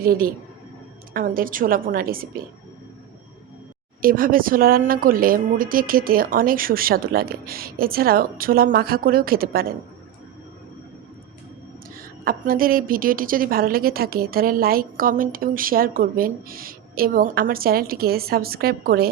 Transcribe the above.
Ready আমাদের ছোলা ভুনা রেসিপি। এভাবে ছোলা রান্না করলে মুড়ি দিয়ে খেতে অনেক সুস্বাদু লাগে। এছাড়াও ছোলা মাখা করেও খেতে পারেন। আপনাদের এই ভিডিওটি যদি ভালো লেগে থাকে তাহলে লাইক, কমেন্ট এবং শেয়ার করবেন এবং আমার চ্যানেলটিকে সাবস্ক্রাইব করে।